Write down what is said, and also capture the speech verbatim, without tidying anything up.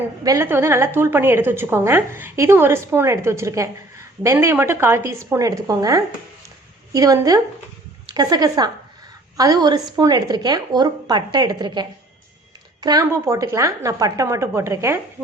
வெல்லத்தை வந்து நல்லா தூள் பண்ணி எடுத்து வச்சுக்கோங்க. இது ஒரு ஸ்பூன் எடுத்து வச்சுருக்கேன். வெந்தயம் மட்டும் கால் டீஸ்பூன் எடுத்துக்கோங்க. இது வந்து கசகசா அது ஒரு ஸ்பூன் எடுத்திருக்கேன். ஒரு பட்டை எடுத்திருக்கேன். கிராம்பும் போட்டுக்கலாம், நான் பட்டை மட்டும் போட்டிருக்கேன்.